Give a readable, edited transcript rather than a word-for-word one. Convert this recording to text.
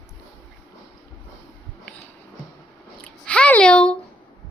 Hello.